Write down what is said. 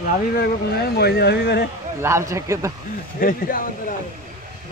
লাল শাকে তো।